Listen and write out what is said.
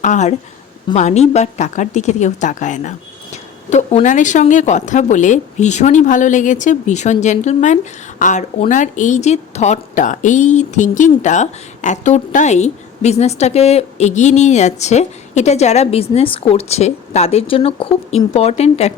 আর মানি বা টাকার দিকে কেউ তাকায় না। তো ওনারের সঙ্গে কথা বলে ভীষণই ভালো লেগেছে, ভীষণ জেন্টলম্যান। আর ওনার এই যে থটটা, এই থিঙ্কিংটা এতটাই বিজনেসটাকে এগিয়ে নিয়ে যাচ্ছে, এটা যারা বিজনেস করছে তাদের জন্য খুব ইম্পর্ট্যান্ট।